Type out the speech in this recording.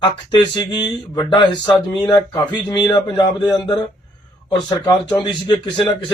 اکھ تے سیگی۔ وڈا حصہ زمین ہے، کافی زمین ہے پنجاب دے اندر، اور سرکار چاہندی سی کہ کسے نہ کسے۔